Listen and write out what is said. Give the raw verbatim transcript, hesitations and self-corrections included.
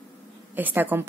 Está compuesto.